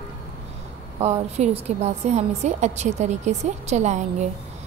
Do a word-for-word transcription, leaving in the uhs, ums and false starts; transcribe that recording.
और फिर उसके बाद से हम इसे अच्छे तरीके से चलाएंगे।